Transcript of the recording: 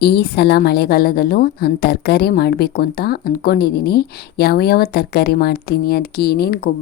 ಈ ಸಲ ಮಳೆಗಾಲದಲ್ಲೂ ನಾನು ತರಕಾರಿ ಮಾಡಬೇಕು ಅಂತ ಅಂದ್ಕೊಂಡಿದ್ದೀನಿ. ಯಾವ ಯಾವ ತರಕಾರಿ ಮಾಡ್ತೀನಿ, ಅದಕ್ಕೆ ಏನೇನು ಗೊಬ್ಬರ.